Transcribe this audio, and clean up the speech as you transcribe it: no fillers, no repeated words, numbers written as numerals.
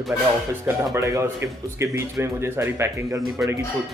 पहले ऑफिस करना पड़ेगा, उसके बीच में मुझे सारी पैकिंग करनी पड़ेगी।